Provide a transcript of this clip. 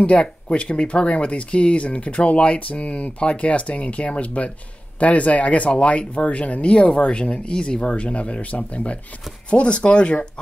Deck, which can be programmed with these keys and control lights and podcasting and cameras, but that is, I guess, a light version, a Neo version, an easy version of it or something. But full disclosure,